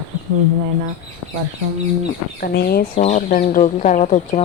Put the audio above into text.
Season అయినా వర్షం కనీసం 2 రోజుల తర్వాత వచ్చినా.